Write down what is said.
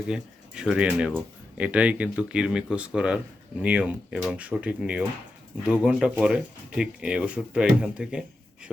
সরিয়ে নেব। এটাই কিন্তু কৃমিখোঁজ করার নিয়ম এবং সঠিক নিয়ম। 2 ঘন্টা পরে ঠিক এই ওষুধটা এখান থেকে।